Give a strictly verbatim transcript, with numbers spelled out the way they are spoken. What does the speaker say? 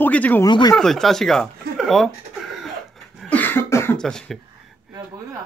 속이 지금 울고 있어, 이 자식아. 어? 나쁜 자식. 야, 너희들.